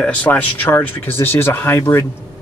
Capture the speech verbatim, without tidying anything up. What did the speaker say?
slash charge, because this is a hybrid.